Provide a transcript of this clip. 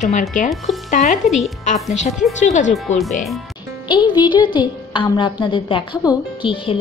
Customer care খুব তাড়াতাড়ি আপনার সাথে যোগাযোগ করবে। এই ভিডিওতে আমরা আপনাদের দেখাবো কি খেলে।